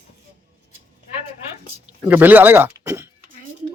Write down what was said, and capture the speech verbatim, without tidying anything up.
ఇంకా పెళ్ళి కాలేగా.